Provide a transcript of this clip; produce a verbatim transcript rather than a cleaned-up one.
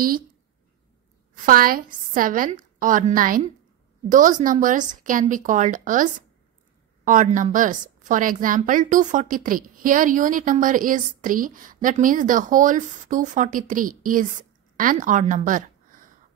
Five, seven or nine, those numbers can be called as odd numbers. For example, two forty-three. Here unit number is three. That means the whole two forty-three is an odd number.